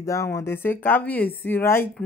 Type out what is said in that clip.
That one. They say Kabiyesi right.